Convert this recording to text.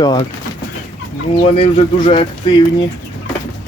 Так. Ну, вони вже дуже активні.